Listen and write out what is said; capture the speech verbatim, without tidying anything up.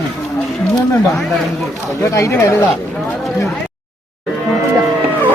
ഇന്നുണ്ടോ? അതിന്റെ വില.